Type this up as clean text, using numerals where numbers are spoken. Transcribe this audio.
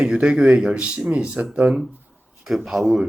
유대교에 열심히 있었던 그 바울.